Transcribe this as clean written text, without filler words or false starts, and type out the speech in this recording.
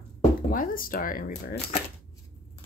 Why the Star in reverse?